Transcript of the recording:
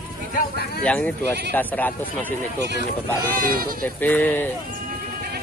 Yang ini 2.100.000 masih nego punya Bapak Rudi untuk TB.